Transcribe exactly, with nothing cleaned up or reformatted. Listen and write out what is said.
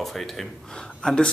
Team. And this.